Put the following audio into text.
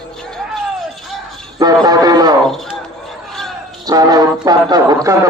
పోటీలో చాలా ఉత్కంఠ.